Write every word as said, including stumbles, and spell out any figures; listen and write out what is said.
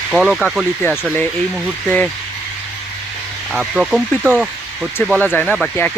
কলকাকলিতে আসলে এই মুহূর্তে প্রকম্পিত হচ্ছে বলা যায় না, বাকি এক।